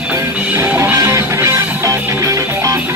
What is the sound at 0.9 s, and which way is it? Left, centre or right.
Music, right.